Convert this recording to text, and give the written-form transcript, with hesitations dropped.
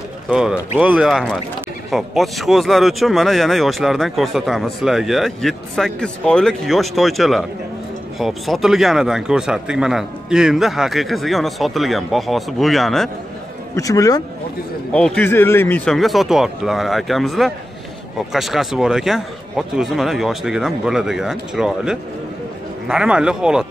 To'g'ri. Bo'ldi, rahmat. Xo'p, ot ishqibozlar uchun mana yana yoshlardan ko'rsatamiz sizlarga. 7-8 oylik yosh toychalar. Xo'p, sotilganidan ko'rsatdik. Mana endi haqiqiysiga mana sotilgan bahosi bo'lgani 3 million 650 ming so'mga sotib olibdilar mana akamizlar. Xo'p, qashqasi bor ekan. Ot o'zi mana yoshligidan bo'ladigan, chiroyli, normal holat.